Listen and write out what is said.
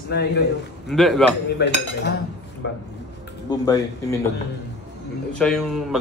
Na ikaw yung Hindi ba? Iba, iba, iba. Ah. Iba. Bombay, Iminog. Siya yung